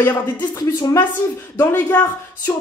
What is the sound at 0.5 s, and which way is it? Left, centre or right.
Speech, left.